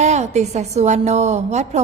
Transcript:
ว ติสสุวัณโณ วัดพร